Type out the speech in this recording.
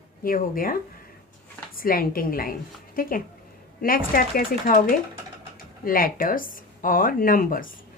ये हो गया स्लैंटिंग लाइन। ठीक है, नेक्स्ट आप क्या सिखाओगे? लेटर्स और नंबर्स।